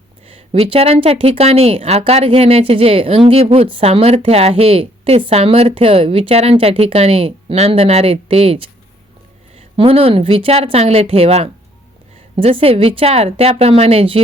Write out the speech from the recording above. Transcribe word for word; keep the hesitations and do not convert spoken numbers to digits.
विचारांच्या ठिकाणी आकार घेण्याचे जे अंगीभूत सामर्थ्य आहे, ते सामर्थ्य विचारांच्या ठिकाणी नांदणारे तेज. म्हणून विचार चांगले ठेवा. जसे विचार त्याप्रमाणे जीवन.